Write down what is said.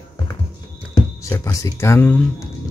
Saya pastikan.